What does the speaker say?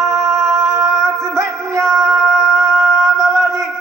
Ngwenyama.